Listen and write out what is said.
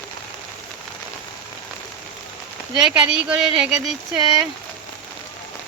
যে ক্যারি করে ঢেকে দিচ্ছে।